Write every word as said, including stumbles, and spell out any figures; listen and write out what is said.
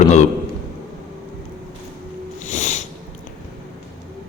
ന്നതും.